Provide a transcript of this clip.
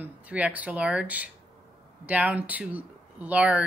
3 extra large down to large.